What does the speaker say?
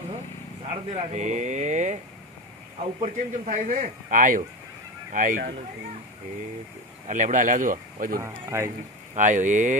ઝાડ દે રાખે. એ આ ઉપર કેમ કેમ થાય છે? આયો, આઈ ગયો. એ આ લેબડા હલ્યા જુઓ બધું. આયો એ.